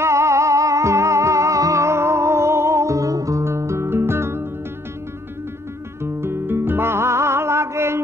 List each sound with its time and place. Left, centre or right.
0.0 s music: right
6.2 s music: right